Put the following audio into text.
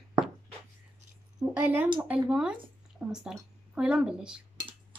وقلم وألوان ومسطرة. ويلا نبلش.